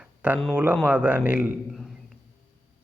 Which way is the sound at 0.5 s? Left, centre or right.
Right.